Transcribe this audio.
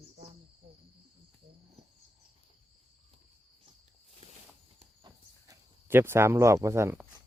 เก็บสามรอบว่าซั่น